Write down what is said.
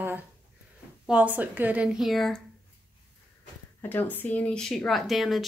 Walls look good in here. I don't see any sheetrock damage.